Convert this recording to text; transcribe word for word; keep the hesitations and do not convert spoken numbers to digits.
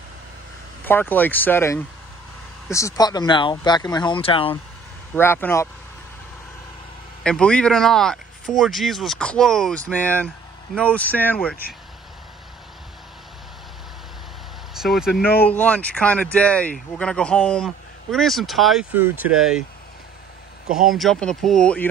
Park-like setting. This is Putnam now, back in my hometown, wrapping up. And believe it or not, four G's was closed, man. No sandwich. So it's a no lunch kind of day. We're gonna go home. We're gonna get some Thai food today. Go home, jump in the pool, eat.